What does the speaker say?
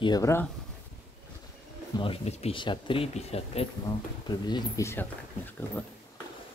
Евро. Может быть 53, 55, но приблизительно 50, как мне сказали.